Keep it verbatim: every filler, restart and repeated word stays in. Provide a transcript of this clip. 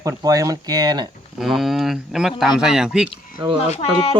เปิดปล่อยให้มันแก่น่ะ อืมแล้วมาตามใส่อย่างพริก เอาเอาตั้ง